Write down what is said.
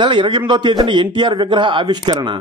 నెల 28వ తేదీన ఎన్టీఆర్ విగ్రహ ఆవిష్కరణ.